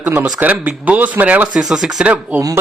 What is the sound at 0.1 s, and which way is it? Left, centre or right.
Speech, right.